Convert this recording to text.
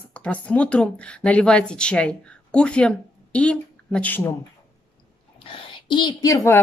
К просмотру, наливайте чай, кофе и начнем. И первая